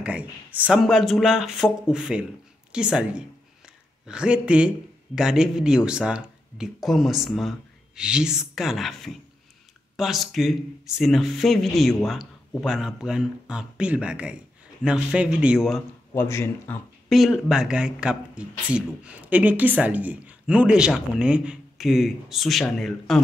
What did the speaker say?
Bagay. Sa m pral di w la, fòk ou fè l. Kisa l ye? Rete gade videyo sa de kòmansman jiska lafen. Paske se nan fen videyo a ou pral aprann anpil bagay. Nan fen videyo a, w ap jwenn anpil bagay k ap itil ou. Ebyen, kisa l ye? Nou deja konnen ke sou chanèl.